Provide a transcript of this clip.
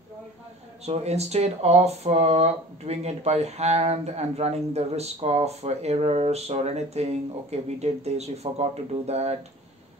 So instead of doing it by hand and running the risk of errors or anything, okay, we did this, we forgot to do that.